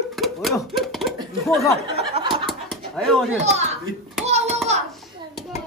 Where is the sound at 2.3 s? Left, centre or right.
Centre.